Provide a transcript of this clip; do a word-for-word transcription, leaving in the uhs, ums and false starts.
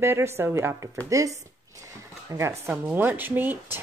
Better, so we opted for this. I got some lunch meat.